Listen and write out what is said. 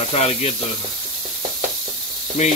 I try to get the meat.